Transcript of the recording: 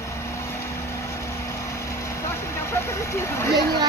Сашенька, що тобі? Я не.